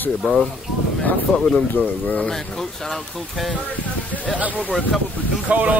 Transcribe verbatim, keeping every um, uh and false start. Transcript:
Shit, bro. I fuck with them joints, man. Man, Coach, shout out Cocaine. I work with a couple producers. Cold on.